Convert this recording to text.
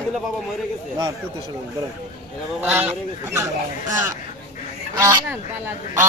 বাবা মরে গেছে। না, 3300 টাকা। বাবা মরে গেছে।